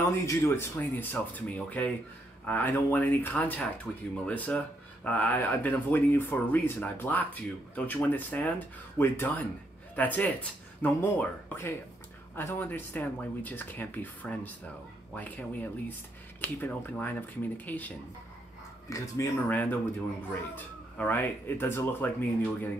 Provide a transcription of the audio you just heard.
I don't need you to explain yourself to me, okay? I don't want any contact with you, Melissa. I've been avoiding you for a reason. I blocked you. Don't you understand? We're done. That's it. No more. Okay, I don't understand why we just can't be friends, though. Why can't we at least keep an open line of communication? Because me and Miranda were doing great, all right? It doesn't look like me and you are getting